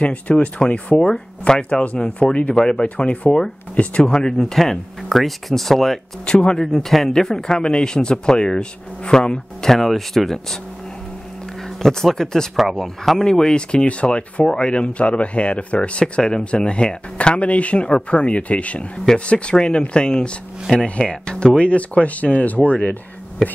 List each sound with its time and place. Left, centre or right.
0.0 s speech: left
2.5 s speech: centre
4.1 s speech: centre
6.2 s speech: centre
6.6 s speech: centre
11.8 s speech: centre
13.3 s speech: centre